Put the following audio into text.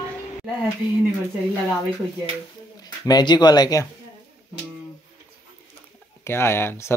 Happy anniversary लगावे को जाए। मैजिक वाला है क्या? क्या यार सब।